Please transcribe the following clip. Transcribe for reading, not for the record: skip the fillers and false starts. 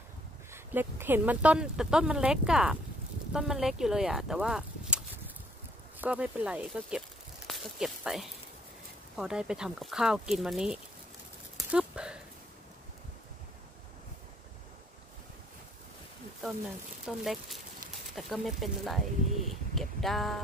เล็กเห็นมันต้นแต่ต้นมันเล็กอะ ต้นมันเล็กอยู่เลยอะแต่ว่า ก็ไม่เป็นไรก็เก็บไป พอได้ไปทำกับข้าวกินวันนี้ ฮึบ ต้นนั้นต้นเล็ก แต่ก็ไม่เป็นไร เก็บได้